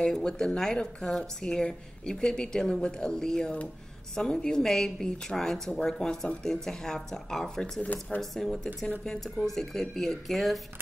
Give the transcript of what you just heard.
With the Knight of Cups here, you could be dealing with a Leo. Some of you may be trying to work on something to have to offer to this person with the Ten of Pentacles. It could be a gift.